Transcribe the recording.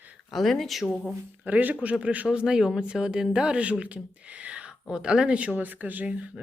Але нічого. Рижик уже прийшов знайомитися один, да, Рижулькін? От, але нічого, скажи.